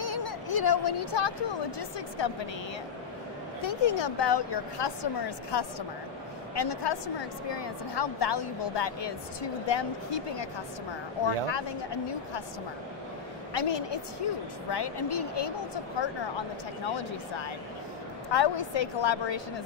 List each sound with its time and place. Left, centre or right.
0.0 s a sound: left
1.8 s a woman's voice: left
3.6 s a woman's voice: left
13.5 s a woman's voice: left